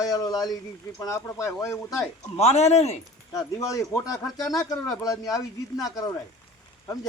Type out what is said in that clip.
આલો લાલી લિપસ્ટિક, પણ આપણે પાસે હોય એવું થાય. માને નહીં. દિવાળી ખોટા ખર્ચા ના કરવરાય ભલા આદમી, આવી જીદ ના કરવરાય, સમજ્યા?